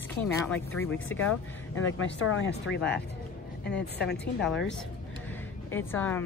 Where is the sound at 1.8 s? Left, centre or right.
Left.